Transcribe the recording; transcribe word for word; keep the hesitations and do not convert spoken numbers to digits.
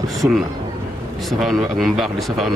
Sunna, di safaanoo ak mbaax, di safaanoo.